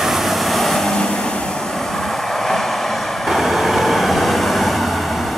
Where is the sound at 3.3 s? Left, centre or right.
Centre.